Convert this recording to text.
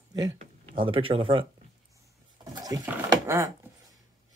Yeah, on the picture on the front. See?